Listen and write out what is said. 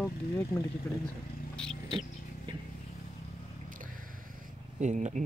रोक दिए 1 मिनट की कड़ी।